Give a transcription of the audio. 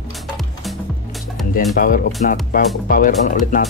And then power off na, power on ulit natin.